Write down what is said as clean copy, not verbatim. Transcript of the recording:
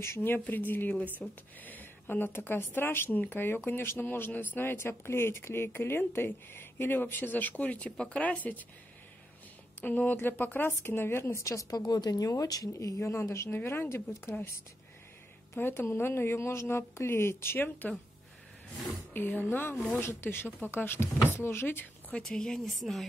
Еще не определилась. Вот она такая страшненькая. Ее, конечно, можно, знаете, обклеить клейкой лентой или вообще зашкурить и покрасить. Но для покраски, наверное, сейчас погода не очень, и ее надо же на веранде будет красить. Поэтому, наверное, ее можно обклеить чем-то. И она может еще пока что послужить, хотя я не знаю.